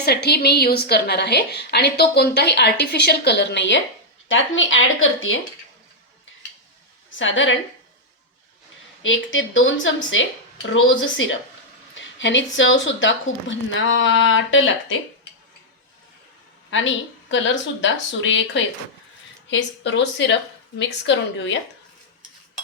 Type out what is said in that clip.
साठी मी यूज करणार आहे आणि तो कोणताही आर्टिफिशियल कलर नाही आहे. त्यात मी ॲड करते साधारण 1 ते 2 चमचे रोज सिरप. ह्यानी चवसुद्धा खूप भन्नाट लागते आणि कलरसुद्धा सुरेख येतो. हे रोज सिरप मिक्स करून घेऊयात.